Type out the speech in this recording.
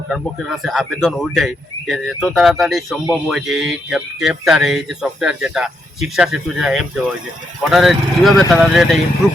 সরকার পক্ষের কাছে আবেদন ওইটাই যে যত তাড়াতাড়ি সম্ভব হয় যে এই ট্যাবটার এই যে সফটওয়্যার যেটা শিক্ষা সেতু যেটা অ্যাপ দেওয়া হয়েছে, ওটারে কীভাবে তাড়াতাড়ি এটা ইমপ্রুভ।